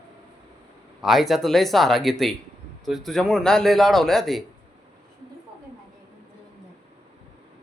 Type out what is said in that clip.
आईचा तर लय सहारा घेते. तुझ्यामुळे ना लय लाडावलंय ते. सुंदर पोरगं आहे माझ्या एकदम.